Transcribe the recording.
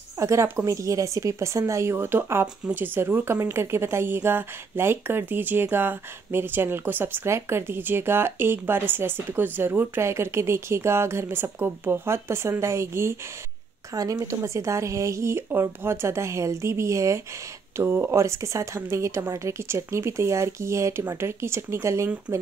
अगर आपको मेरी ये रेसिपी पसंद आई हो तो आप मुझे ज़रूर कमेंट करके बताइएगा, लाइक कर दीजिएगा, मेरे चैनल को सब्सक्राइब कर दीजिएगा। एक बार इस रेसिपी को ज़रूर ट्राई करके देखिएगा, घर में सबको बहुत पसंद आएगी। खाने में तो मज़ेदार है ही और बहुत ज़्यादा हेल्दी भी है। तो और इसके साथ हमने ये टमाटर की चटनी भी तैयार की है। टमाटर की चटनी का लिंक मैंने